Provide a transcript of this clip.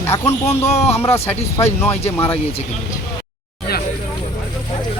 এখন পর্যন্ত আমরা স্যাটিসফাই নয় যে মারা গিয়েছে কিনা।